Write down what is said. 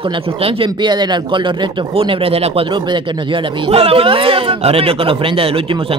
Con la sustancia impía del alcohol los restos fúnebres de la cuadrúpeda que nos dio la vida. Ahora toca la ofrenda del último San.